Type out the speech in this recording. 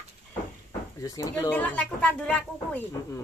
Wis ngene iki lho. Yo ndelok lek tandur aku kuwi.